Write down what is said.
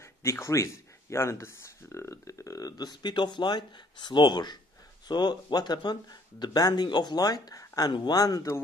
Decrease. Yani the speed of light slower. So what happened? The bending of light, and when the